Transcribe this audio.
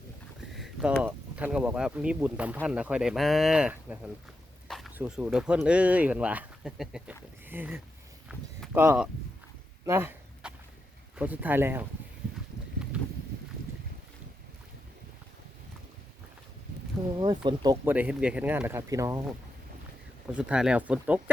ก็ท่านก็บอกว่ามีบุญสัมพันธ์นะค่อยได้มานะครับ สู้ๆเด้อเพิ่นเอ้ยเพิ่นว่า ก็ นะ ผลสุดท้ายแล้ว โอ้ยฝนตกบ่ได้เฮ็ดเวียกเฮ็ดงานนะครับ พี่น้อง ผลสุดท้ายแล้วฝนตก